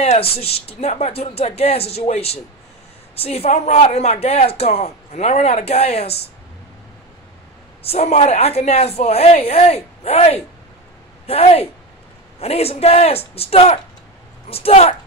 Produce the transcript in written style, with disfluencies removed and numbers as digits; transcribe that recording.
Gas, not back to the gas situation. See, if I'm riding in my gas car and I run out of gas, somebody I can ask for, hey, hey, hey, hey, I need some gas. I'm stuck. I'm stuck.